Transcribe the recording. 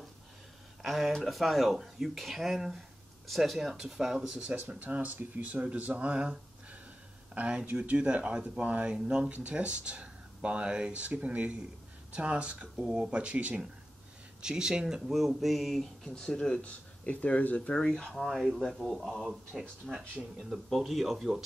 And a fail. You can set out to fail this assessment task if you so desire, and you would do that either by non-contest, by skipping the task, or by cheating. Cheating will be considered if there is a very high level of text matching in the body of your